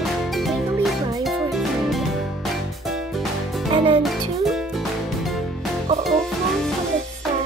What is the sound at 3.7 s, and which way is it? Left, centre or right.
Music, centre.